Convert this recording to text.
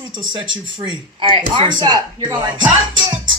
Truth will set you free. All right, arms up. You're going up.